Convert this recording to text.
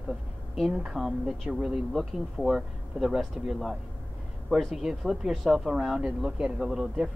Of income that you're really looking for for the rest of your life. Whereas if you flip yourself around and look at it a little differently,